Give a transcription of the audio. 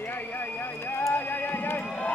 Ay, ay, ay, ay, ay, ay, ay.